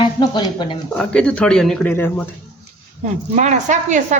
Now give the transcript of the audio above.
ન કરવી પડે એમ. આ કઈ થળિયા નીકળી રહ્યા એમાંથી. માણસ સાકુએ.